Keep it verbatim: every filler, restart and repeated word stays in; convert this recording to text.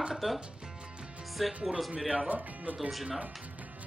Рамката се оразмерява на дължина.